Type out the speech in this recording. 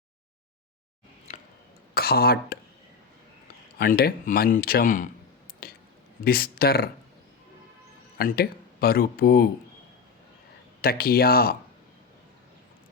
ఖాట్ అంటే మంచం. బిస్తర్ అంటే పరుపు. తకియా.